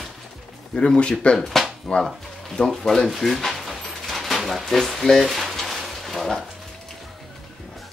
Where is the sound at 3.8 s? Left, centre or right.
Centre.